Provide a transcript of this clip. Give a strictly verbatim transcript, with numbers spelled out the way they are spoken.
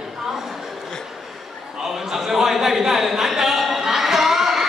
好，好，我们掌声欢迎戴比带的难得。难得。